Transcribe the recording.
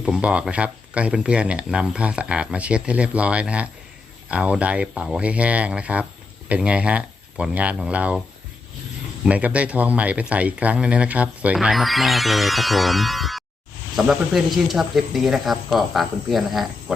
ผมบอกนะครับ ก็ให้เพื่อนๆเนี่ยนำผ้าสะอาดมาเช็ดให้เรียบร้อยนะฮะ เอาไดร์เป่าให้แห้งนะครับ เป็นไงฮะ ผลงานของเรา เหมือนกับได้ทองใหม่ไปใส่อีกครั้งนึงนะครับ สวยงามมากๆเลยครับผม สำหรับเพื่อนๆที่ชื่นชอบคลิปนี้นะครับ ก็ฝากเพื่อนๆนะฮะกด